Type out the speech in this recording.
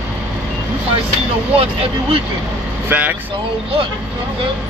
You might see them once every weekend. Facts. It's a whole month. You know what I'm saying?